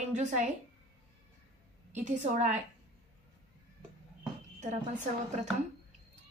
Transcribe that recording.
Juice आहे, इथे सोडा आहे. तर आपण सर्वप्रथम